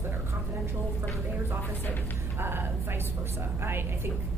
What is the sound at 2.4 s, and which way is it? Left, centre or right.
A woman's voice, right.